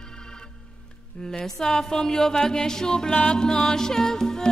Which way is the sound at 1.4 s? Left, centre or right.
Centre.